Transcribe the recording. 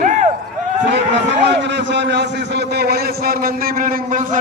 శ్రీ ప్రసన్నాంజనేయ స్వామి ఆశీస్సులతో YSR Nandi breeding bulls.